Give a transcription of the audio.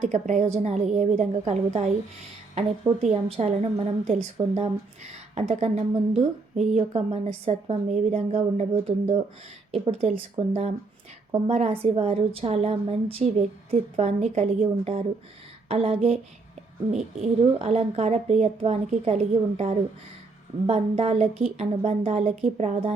ఆర్థిక ప్రయోజనాలు ఏ విధంగా కలుగుతాయి అనే పూర్తి అంశాలను మనం తెలుసుకుందాం. అంతకన్నా ముందు వీరి యొక్క మనస్తత్వం ఏ విధంగా ఉండబోతుందో ఇప్పుడు తెలుసుకుందాం. కుంభరాశి వారు చాలా మంచి వ్యక్తిత్వాన్ని కలిగి ఉంటారు. అలాగే మీరు అలంకార ప్రియత్వానికి కలిగి ఉంటారు. బంధాలకి అనుబంధాలకి ప్రాధాన్యత.